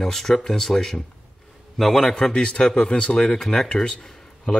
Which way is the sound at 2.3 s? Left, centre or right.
Left.